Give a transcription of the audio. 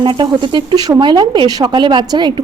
রান্নাটা হতে তো একটু সময় লাগবে, সকালে বাচ্চারা একটু।